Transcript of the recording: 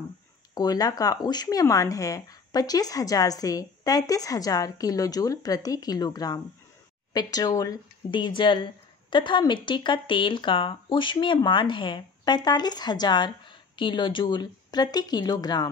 कोयला का ऊष्मीय मान है 25,000 से 33,000 किलोजूल प्रति kilogram. Petrol, diesel तथा मिट्टी का तेल का ऊष्मीय मान है 45,000 किलोजूल प्रति किलोग्राम।